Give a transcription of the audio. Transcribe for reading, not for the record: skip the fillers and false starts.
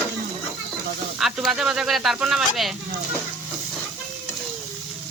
আর একটু ভাজা ভাজা করে তারপর নামাইবে।